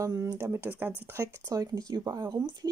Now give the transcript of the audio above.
damit das ganze Dreckzeug nicht überall rumfliegt.